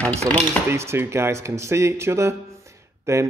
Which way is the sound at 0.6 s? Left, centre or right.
Right.